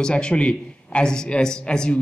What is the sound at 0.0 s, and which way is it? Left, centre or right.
A man's voice, centre.